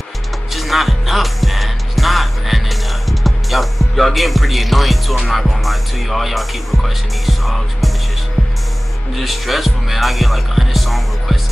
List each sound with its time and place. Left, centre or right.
0.5 s music: centre
9.1 s speech: centre